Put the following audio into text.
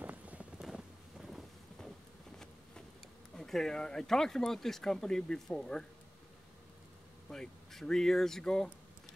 Okay, I talked about this company before, like 3 years ago.